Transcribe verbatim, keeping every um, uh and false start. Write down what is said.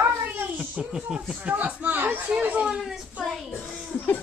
Put shoes on in this plate.